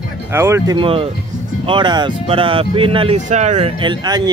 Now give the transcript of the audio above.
A últimas horas para finalizar el año.